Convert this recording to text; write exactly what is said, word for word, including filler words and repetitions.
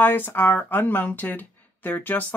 Are unmounted. They're just